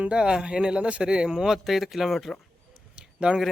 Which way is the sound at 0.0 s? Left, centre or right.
Centre.